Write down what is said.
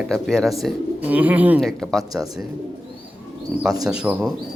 একটা পেয়ার আছে, একটা বাচ্চা আছে, বাচ্চা সহ।